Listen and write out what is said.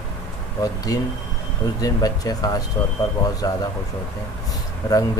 और दिन उस दिन बच्चे ख़ास तौर पर बहुत ज़्यादा खुश होते हैं। रंग।